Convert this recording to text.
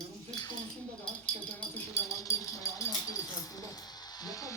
Test konusunda da hakikaten ateş eden algoritmayı anlattığı esasında.